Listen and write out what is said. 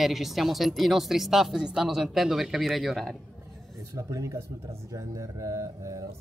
I nostri staff si stanno sentendo per capire gli orari. E sulla polemica sul transgender, la nostra